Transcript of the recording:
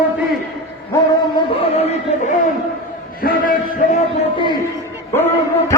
মরহুম মুঘল আলী প্রধান, সাবেক সভাপতি।